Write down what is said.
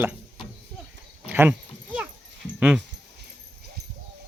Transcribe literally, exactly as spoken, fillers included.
हान. हम्म.